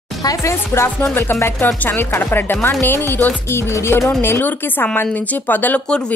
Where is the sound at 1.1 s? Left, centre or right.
Left.